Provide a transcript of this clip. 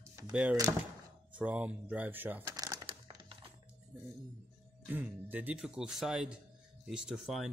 bearing from driveshaft. The difficult side is to find